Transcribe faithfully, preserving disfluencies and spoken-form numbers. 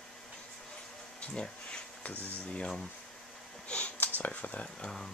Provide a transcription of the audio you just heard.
Yeah, because this is the, um, sorry for that, um,